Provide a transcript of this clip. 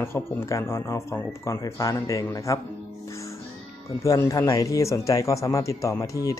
ควบคุมการ on off ของอุปกรณ์ไฟฟ้านั่นเองนะครับ เพื่อนๆท่านไหนที่สนใจก็สามารถติดต่อมาที่